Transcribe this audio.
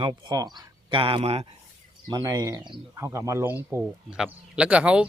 เฮาเพาะกล้ามา มาใน เฮาก็มาลงปลูก ครับ แล้วก็เฮา